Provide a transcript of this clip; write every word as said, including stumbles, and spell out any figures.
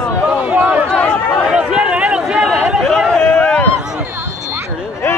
Él lo cierra, él lo cierra, él lo cierra.